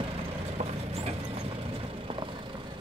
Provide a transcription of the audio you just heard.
(no speech)